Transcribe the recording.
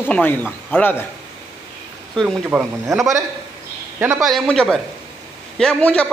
Phone வாங்கிடலாம், அழாத. சூரிய மூஞ்சி பாருங்க கொஞ்சம். என்ன பாரு, என்ன பாரு, என் மூஞ்ச பாரு, என் மூஞ்ச.